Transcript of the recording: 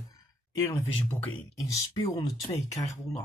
Eredivisie boeken in. In speelronde 2 krijgen we onder